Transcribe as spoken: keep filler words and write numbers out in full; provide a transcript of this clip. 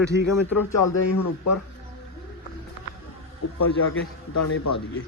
ٹھیک ہے مترو، چلدے آں جی ہن اپر، اپر جا کے دانے پا دئیے۔